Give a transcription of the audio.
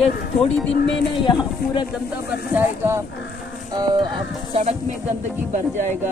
थोड़ी दिन में ना यहाँ पूरा गंदा भर जाएगा, सड़क में गंदगी भर जाएगा।